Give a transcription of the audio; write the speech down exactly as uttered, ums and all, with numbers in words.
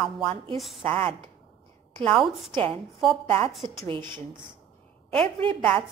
Someone is sad. Clouds stand for bad situations. Every bad